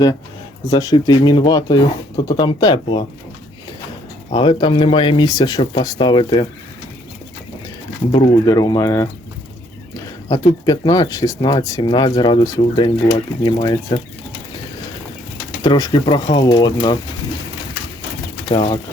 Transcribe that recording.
Де зашитий мінватою, то там тепло. Але там немає місця, щоб поставити брудер у мене. А тут 15, 16, 17 градусів в день була, піднімається. Трошки прохолодно. Так.